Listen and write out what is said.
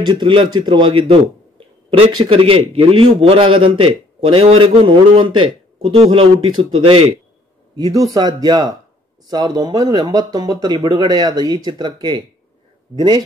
Thriller ಚಿತ್ರವಾಗಿದ್ದು ಪ್ರೇಕ್ಷಕರಿಗೆ ಎಲ್ಲಿಯೂ ಬೋರಾಗದಂತೆ ಕೊನೆಯವರೆಗೂ ನೋಡುವಂತೆ ಕುತೂಹಲ ಹುಟ್ಟಿಸುತ್ತದೆ. ಇದು ಸಾಧ್ಯ. 1989ರಲ್ಲಿ ಬಿಡುಗಡೆಯಾದ ಈ ಚಿತ್ರಕ್ಕೆ ದಿನೇಶ್.